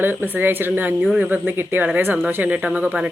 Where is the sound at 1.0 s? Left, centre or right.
Centre.